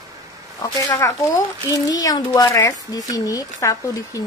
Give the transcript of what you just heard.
Oke kakakku, ini yang dua res di sini, satu di sini.